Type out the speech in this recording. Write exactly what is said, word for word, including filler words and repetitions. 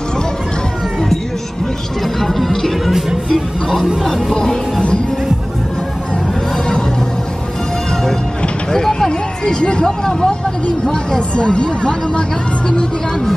Hier spricht der Kapitän. Willkommen an Bord. Hey. Herzlich willkommen an Bord, meine lieben Fahrgäste. Wir fangen mal ganz gemütlich an.